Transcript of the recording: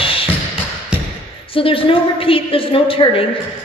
So there's no repeat, there's no turning.